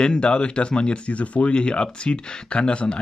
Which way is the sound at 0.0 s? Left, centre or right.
Centre.